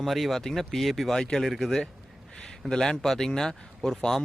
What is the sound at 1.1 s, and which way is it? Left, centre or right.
Speech, centre.